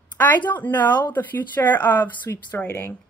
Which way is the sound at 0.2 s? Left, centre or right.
Left.